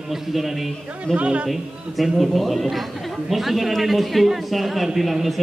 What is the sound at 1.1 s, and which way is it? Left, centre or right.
Speech, right.